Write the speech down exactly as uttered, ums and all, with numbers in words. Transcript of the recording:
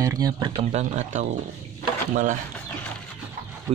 Airnya berkembang atau malah.